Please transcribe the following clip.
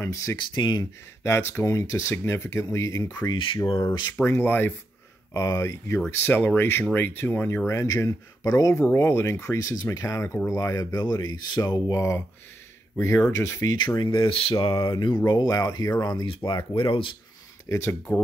X16, that's going to significantly increase your spring life, your acceleration rate too on your engine, but overall it increases mechanical reliability. So we're here just featuring this new rollout here on these Black Widows. It's a